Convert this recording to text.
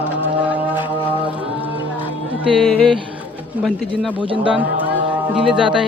इथे भंतेजींना भोजनदान दिले जात आहे.